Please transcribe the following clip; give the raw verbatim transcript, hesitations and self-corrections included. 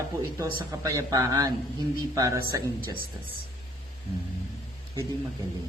Po ito sa kapayapaan, hindi para sa injustice. Hmm. Pwede magaling.